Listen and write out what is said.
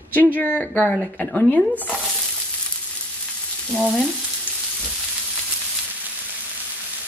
Ginger, garlic and onions. Them all in.